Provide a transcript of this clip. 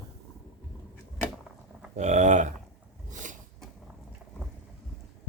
เออ